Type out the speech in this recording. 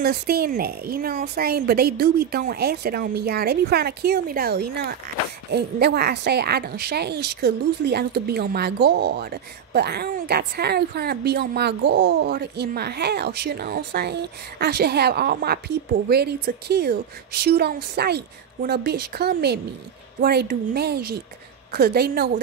Understand that, you know what I'm saying? But they do be throwing acid on me, y'all. They be trying to kill me, though, you know? And that's why I say I done changed, because loosely I have to be on my guard. But I don't got time trying to be on my guard in my house, you know what I'm saying? I should have all my people ready to kill, shoot on sight when a bitch come at me, while they do magic. Because they know.